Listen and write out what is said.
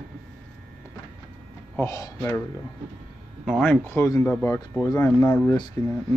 Oh, there we go. No, I am closing that box, boys. I am not risking it.